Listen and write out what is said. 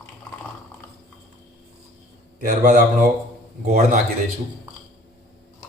ત્યારબાદ આપણો ગોળ નાખી દઈશું.